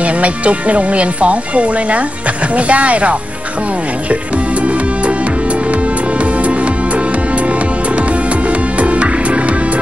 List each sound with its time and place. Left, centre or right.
0.0 s speech: right
4.1 s music: right